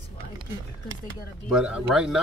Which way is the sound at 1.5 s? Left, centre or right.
Centre.